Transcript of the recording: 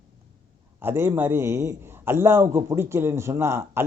அதே மாதிரி அல்லாஹ்வுக்கு பிடிக்கலைன்னு சொன்னால்.